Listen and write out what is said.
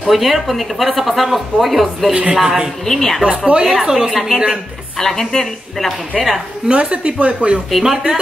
Pollero, pues ni que fueras a pasar los pollos de la línea. ¿Los pollos o los inmigrantes? A la gente de la frontera. No este tipo de pollo. Martita.